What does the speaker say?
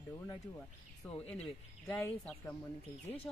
Unajua. So anyway, guys, after monetization.